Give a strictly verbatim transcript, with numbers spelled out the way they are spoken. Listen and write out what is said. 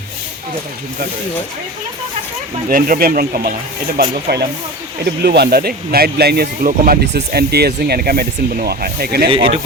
ডেণ্ড্ৰবিয়াম ৰং কমলা, এইটো বাল্বফাইলাম, এইটো ব্লু ৱাণ্ডা দেই। Night blindness, glaucoma disease, anti aging এনেকুৱা মেডিচিন বনোৱা হয়। সেইকাৰণে এইটো।